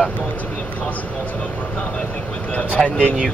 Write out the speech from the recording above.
Pretending you